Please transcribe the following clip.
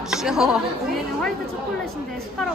귀여워. 위에는 화이트 초콜릿인데 숟가락.